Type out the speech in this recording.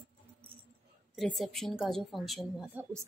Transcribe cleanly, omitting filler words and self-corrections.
Reception का जो function हुआ था। उस।